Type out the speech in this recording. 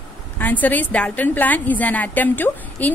Answer is Dalton Plan is an attempt to